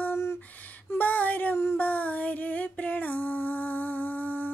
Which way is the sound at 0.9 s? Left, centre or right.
Left.